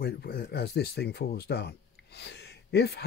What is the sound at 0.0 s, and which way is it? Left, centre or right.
Speech, left.